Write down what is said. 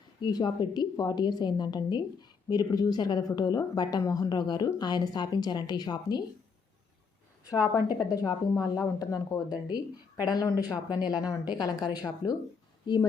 ఈ షాప్ పెట్టి 40 ఇయర్స్ అయిందంటండి. మీరు ఇప్పుడు చూశారు కదా ఫోటోలో, బట్ట మోహన్ రావు గారు, ఆయన స్థాపించారంట ఈ షాప్ని. షాప్ అంటే పెద్ద షాపింగ్ మాల్లా ఉంటుంది అనుకోవద్దండి. పెడనలో ఉండే షాపులన్నీ ఇలానే ఉంటాయి, కలంకారీ షాపులు. ఈ.